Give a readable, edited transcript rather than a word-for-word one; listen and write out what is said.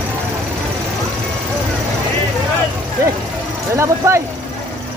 Eh, labot bay.